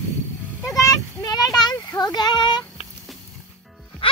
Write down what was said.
तो गाइस मेरा डांस हो गया है।